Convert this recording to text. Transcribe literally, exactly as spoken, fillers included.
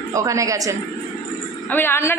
ওখানে গেছেন। আমি রান্না।